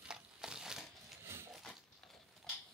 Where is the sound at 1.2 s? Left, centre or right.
Right.